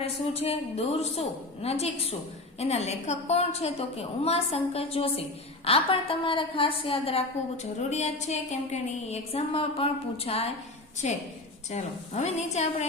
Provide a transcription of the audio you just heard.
શું છે? દૂર શું નજીક શું. એના લેખક કોણ છે? તો કે ઉમાશંકર જોશી. આ પણ તમારે ખાસ યાદ રાખવું જરૂરિયાત છે, કેમ કે એની એક્ઝામમાં પણ પૂછાય છે. ચલો, હવે નીચે આપણે.